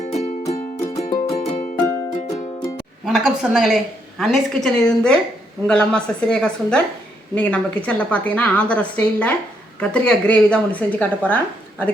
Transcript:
வணக்கம் சொந்தங்களே, அன்னைஸ் கிச்சனிலிருந்து உங்கள் அம்மா சசிரேகா சுந்தர். இன்றைக்கி நம்ம கிச்சனில் பார்த்தீங்கன்னா ஆந்திரா ஸ்டைலில் கத்திரிக்காய் கிரேவி தான் ஒன்று செஞ்சு காட்ட போகிறேன். அது